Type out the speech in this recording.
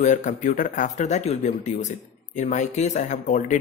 Your computer. After that you will be able to use it. In my case, I have already